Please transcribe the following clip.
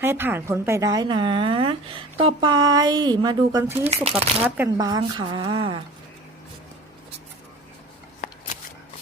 ให้ผ่านพ้นไปได้นะ ต่อไปมาดูกันที่สุขภาพกันบ้างค่ะ